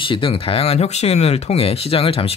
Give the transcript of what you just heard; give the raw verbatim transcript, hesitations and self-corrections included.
등 다양한 혁신을 통해 시장을 잠식.